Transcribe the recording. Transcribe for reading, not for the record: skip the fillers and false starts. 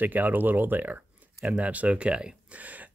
Stick out a little there, and that's okay.